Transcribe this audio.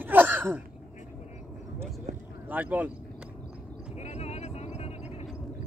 Last ball.